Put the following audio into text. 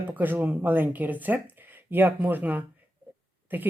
Покажу вам маленький рецепт, як можна такий.